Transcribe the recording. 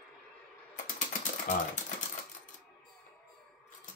Alright.